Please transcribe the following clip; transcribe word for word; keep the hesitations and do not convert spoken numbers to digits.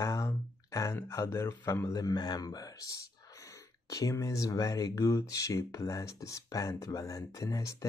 And other family members. Kim is very good. She plans to spend Valentine's Day.